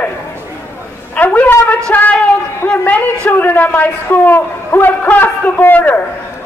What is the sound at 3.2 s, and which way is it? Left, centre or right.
A man's voice, left.